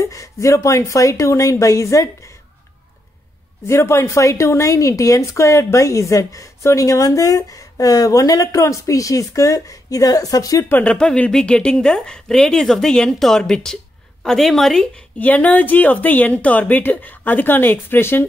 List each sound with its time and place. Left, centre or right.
0.0 s speech: left
3.6 s speech: left
10.6 s a woman's voice: left
11.0 s a woman's voice: centre
15.1 s a woman's voice: left